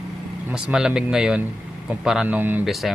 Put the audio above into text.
Mas malamig ngayon kumpara nung December.